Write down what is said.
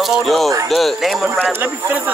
Yo, that. Name a rapper. Let me finish.